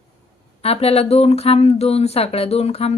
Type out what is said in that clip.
आपल्याला 2 खांब 2 साखळ्या, 2 खांब.